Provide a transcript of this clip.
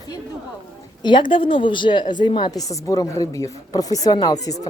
Як давно ви вже займаєтеся збором грибів? Професіонал цій справі?